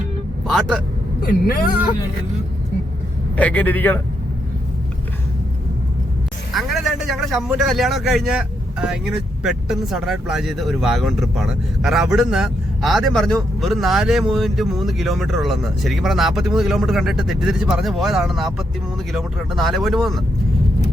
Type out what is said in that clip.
പാട്ട് പിന്നെ എങ്ങനെ ഇരിക്കണം. അങ്ങനെ രണ്ട് ഞങ്ങളുടെ ശംഭുവിന്റെ കല്യാണമൊക്കെ കഴിഞ്ഞ് ഇങ്ങനെ പെട്ടെന്ന് സഡനായിട്ട് പ്ലാൻ ചെയ്ത് ഒരു വാഗമൺ ട്രിപ്പാണ്. കാരണം അവിടുന്ന് ആദ്യം പറഞ്ഞു വെറും 4.3 കിലോമീറ്റർ ഉള്ളെന്ന്. ശരിക്കും പറഞ്ഞാൽ 43 കിലോമീറ്റർ കണ്ടിട്ട് തെറ്റിദ്ധരിച്ച് പറഞ്ഞു പോയതാണ്. 43 കിലോമീറ്റർ കണ്ട് 4.3.